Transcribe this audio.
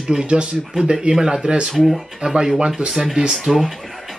Do is just put the email address, whoever you want to send this to.